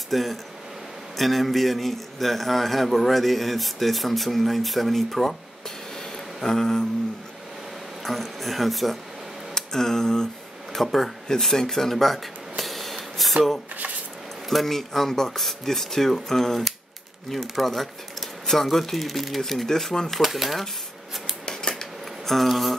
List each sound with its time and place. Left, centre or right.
0.1 s a man's voice: centre
6.4 s a sound: centre
8.0 s speech: centre
9.5 s tick: centre
10.7 s speech: centre
11.2 s a sound: centre
14.5 s a man's voice: centre
20.2 s a man's voice: centre
21.5 s a sound: centre
22.3 s a man's voice: centre